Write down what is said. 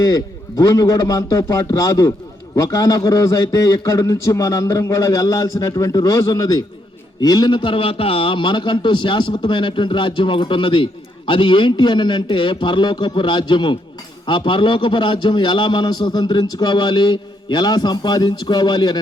భూమి కూడా మనతో పాటు రాదు. ఒకానొక రోజు అయితే ఇక్కడ నుంచి మనందరం కూడా వెళ్ళాల్సినటువంటి రోజు ఉన్నది. వెళ్ళిన తర్వాత మనకంటూ శాశ్వతమైనటువంటి రాజ్యం ఒకటి ఉన్నది. అది ఏంటి అని అంటే పరలోకపు రాజ్యము. ఆ పరలోకపు రాజ్యం ఎలా మనం స్వతంత్రించుకోవాలి, ఎలా సంపాదించుకోవాలి అని.